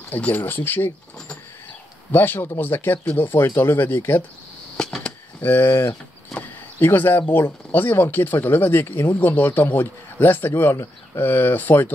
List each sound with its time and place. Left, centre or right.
0.1 s speech: left
2.1 s speech: left
4.7 s arrow: centre
5.4 s speech: left
6.3 s speech: left